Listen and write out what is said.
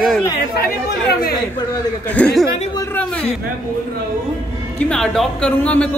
ऐसा नहीं बोल रहा मैं, ऐसा नहीं बोल रहा मैं बोल रहा हूँ कि मैं अडॉप्ट करूंगा, मेरे को।